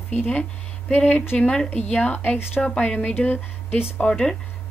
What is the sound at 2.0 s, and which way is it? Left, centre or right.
A woman's voice, left.